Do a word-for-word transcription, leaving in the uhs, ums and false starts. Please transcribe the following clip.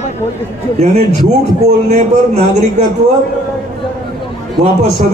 यानी झूठ बोलने पर नागरिकत्व वापस।